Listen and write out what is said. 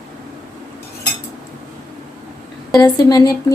तरह से मैंने अपनी